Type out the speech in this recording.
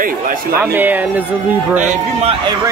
Like she like My man is a Libra. Hey, if you my, hey, Ray.